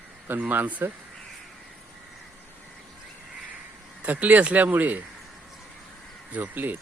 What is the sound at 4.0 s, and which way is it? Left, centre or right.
Speech, right.